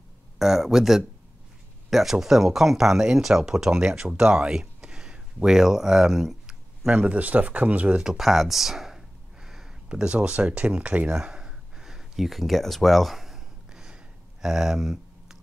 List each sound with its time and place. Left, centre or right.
0.4 s speech: centre
6.9 s speech: right
8.0 s a sound: centre
9.8 s speech: centre
11.1 s a sound: centre
14.4 s speech: centre